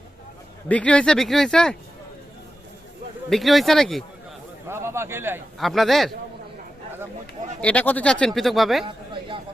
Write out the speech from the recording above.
বিক্রি হয়েছে? বিক্রি হয়েছে? বিক্রি হয়েছে নাকি আপনাদের? এটা কত চাচ্ছেন পৃথকভাবে?